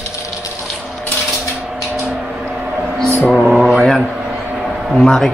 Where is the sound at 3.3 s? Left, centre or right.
Centre.